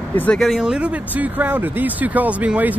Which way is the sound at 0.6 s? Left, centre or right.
Centre.